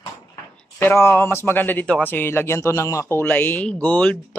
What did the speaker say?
Pero mas maganda dito kasi lagyan to ng mga kulay gold.